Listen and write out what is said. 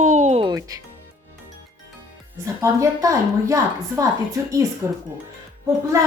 Запам'ятаймо, як звати цю іскорку.